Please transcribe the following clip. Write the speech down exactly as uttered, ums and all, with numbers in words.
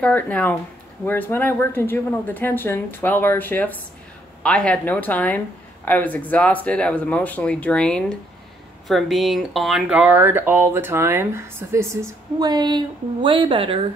Art now. Whereas when I worked in juvenile detention, twelve hour shifts, I had no time. I was exhausted. I was emotionally drained from being on guard all the time. So this is way, way better.